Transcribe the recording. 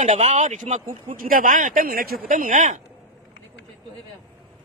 Nram vaj os, tiam sis mas kuv tsis nkag vaj, teeb meem no tsis yog kuv teeb meem na.